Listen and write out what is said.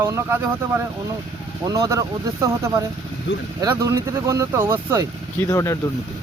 অন্য কাজে হতে পারে, অন্য অন্য ওদের উদ্দেশ্য হতে পারে। এটা দুর্নীতির গন্ধ তো অবশ্যই। কি ধরনের দুর্নীতি?